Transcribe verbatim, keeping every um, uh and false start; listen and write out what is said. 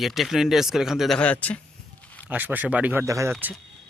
যে techno India school এখান থেকে দেখা যাচ্ছে, আশপাশে বাড়িঘর দেখা যাচ্ছে।